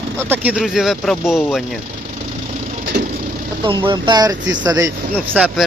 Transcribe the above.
Отакі, друзі, випробовування. Потім будемо перці садити, ну все.